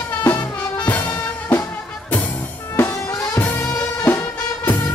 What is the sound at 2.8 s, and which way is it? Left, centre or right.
Music, left.